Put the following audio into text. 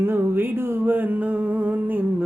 విడువను, నిన్ను.